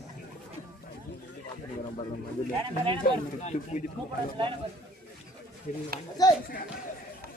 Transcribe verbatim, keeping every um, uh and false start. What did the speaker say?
பார்த்துருக்கிறேன் பாரு மஞ்சள்.